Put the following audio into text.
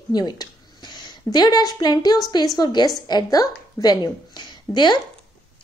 Knew it. There dash plenty of space for guests at the venue. There